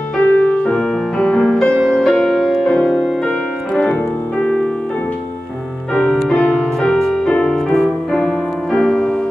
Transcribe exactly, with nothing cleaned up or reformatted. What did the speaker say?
(no speech)